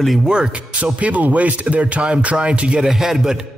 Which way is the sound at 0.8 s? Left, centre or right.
Right.